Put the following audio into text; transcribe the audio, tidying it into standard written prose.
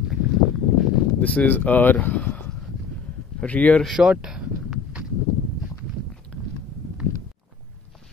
This is our rear shot.